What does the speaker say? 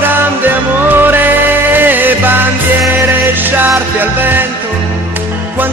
Grande amore, bandiere e sciarpe al vento.